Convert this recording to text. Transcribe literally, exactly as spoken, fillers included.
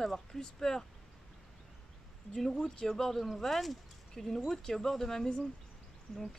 D'avoir plus peur d'une route qui est au bord de mon van que d'une route qui est au bord de ma maison. Donc.